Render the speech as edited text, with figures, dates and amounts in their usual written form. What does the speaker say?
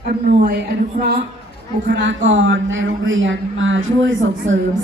อำนวยอนุเคราะห์บุคลากรในโรงเรียนมาช่วยส่งเสริม